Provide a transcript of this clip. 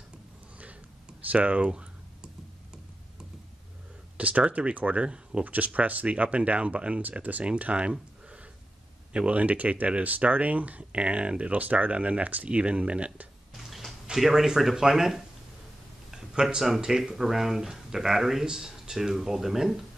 So to start the recorder, we'll just press the up and down buttons at the same time. It will indicate that it is starting, and it'll start on the next even minute. To get ready for deployment, I put some tape around the batteries to hold them in.